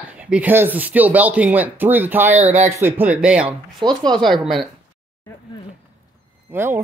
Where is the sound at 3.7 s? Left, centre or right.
Centre.